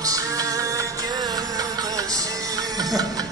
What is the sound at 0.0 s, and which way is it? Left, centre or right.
Music, right.